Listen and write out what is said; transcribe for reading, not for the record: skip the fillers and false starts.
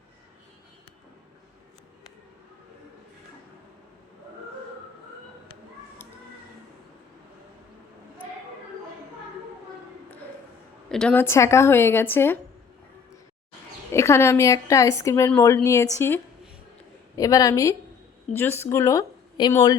এটা আমার ছ্যাঁকা হয়ে গেছে। এখানে আমি একটা আইসক্রিমের মোল্ড নিয়েছি। এবার আমি জুসগুলো এই মোল্ড।